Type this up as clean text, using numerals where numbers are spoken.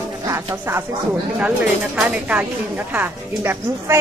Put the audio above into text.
ค่ะสาวๆสวยๆทั้งนั้นเลยนะคะ ในการกินนะคะกินแบบบุฟเฟ่